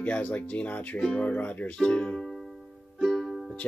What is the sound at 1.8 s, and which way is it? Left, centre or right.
Speech, centre.